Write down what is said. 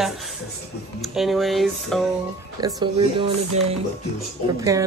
Anyways, so that's what we're doing today. Preparing.